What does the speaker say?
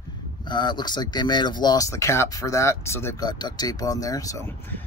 It looks like they may have lost the cap for that, so they've got duct tape on there. So.